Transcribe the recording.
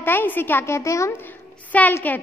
है, इसे क्या कहते हैं हम? सेल कहते।